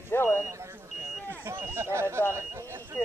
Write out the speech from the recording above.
Dylan, and it's on E2.